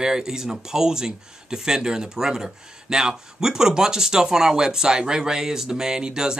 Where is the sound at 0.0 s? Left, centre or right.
Centre.